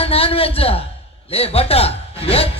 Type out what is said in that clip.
Non veg? ಲೇ but, veg.